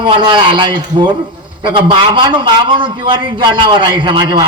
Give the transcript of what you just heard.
बोलवायला आला एक पोर, तर का बाबानो बाबानो तिवारी जनावर आहे समाज.